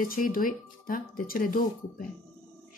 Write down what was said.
cei doi, da? De cele două cupe.